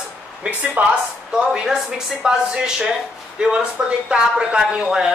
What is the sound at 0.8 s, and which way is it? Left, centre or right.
Speech, right.